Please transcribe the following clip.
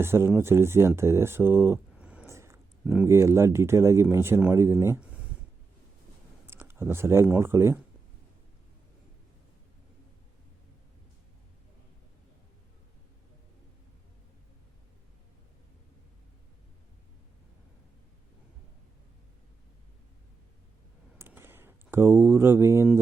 ಹೆಸರನ್ನು ತಿಳಿಸಿ ಅಂತ ಇದೆ. ಸೊ ನಿಮಗೆ ಎಲ್ಲ ಡೀಟೇಲಾಗಿ ಮೆನ್ಷನ್ ಮಾಡಿದ್ದೀನಿ, ಅದನ್ನ ಸರಿಯಾಗಿ ನೋಡ್ಕೊಳ್ಳಿ. ಕೌರವೇಂದ್ರ.